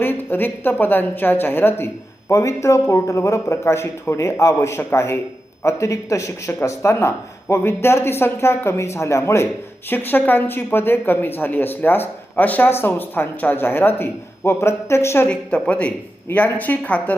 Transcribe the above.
रिक्त पदांच्या जाहिराती पवित्र पोर्टलवर प्रकाशित होणे आवश्यक आहे. अतिरिक्त शिक्षक असताना व विद्यार्थी संख्या कमी झाल्यामुळे शिक्षकांची पदे कमी झाली असल्यास अशा संस्थांच्या जाहिराती व प्रत्यक्ष रिक्त पदे यांची खातर.